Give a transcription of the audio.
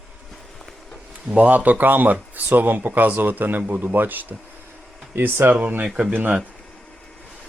Багато камер, все вам показувати не буду, бачите? І серверний кабінет.